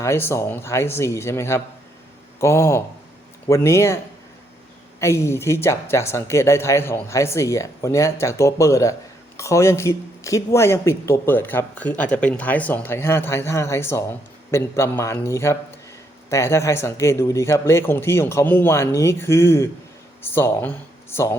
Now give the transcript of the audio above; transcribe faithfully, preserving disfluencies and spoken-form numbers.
ท้าย สอง ท้าย สี่ ใช่ไหมครับ ก็ วันนี้ ไอ้ที่จับจากสังเกตได้ท้าย สอง ท้ายสี่อ่ะวันนี้จากตัวเปิดอ่ะเขายังคิดคิดว่ายังปิดตัวเปิดครับ คืออาจจะเป็นท้าย สอง ท้าย ห้า ท้าย ห้า ท้าย สอง เป็นประมาณนี้ครับ แต่ถ้าใครสังเกตดูดีครับ เลขคงที่ของเขาเมื่อวานนี้คือ สอง สอง